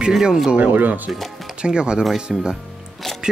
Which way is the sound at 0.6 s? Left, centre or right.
Right.